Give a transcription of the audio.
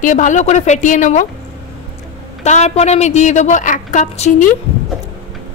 ভালো করে ফেটিয়ে নেব। তারপরে আমি দিয়ে দেবো 1 কাপ চিনি।